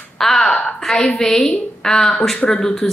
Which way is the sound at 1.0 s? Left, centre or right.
Centre.